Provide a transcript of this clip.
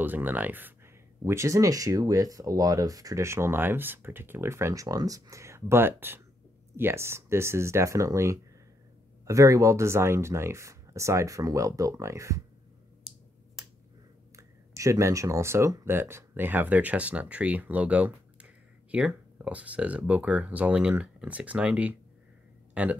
Closing the knife, which is an issue with a lot of traditional knives, particularly French ones. But yes, this is definitely a very well-designed knife, aside from a well-built knife. Should mention also that they have their chestnut tree logo here. It also says Boker Solingen in 690. And at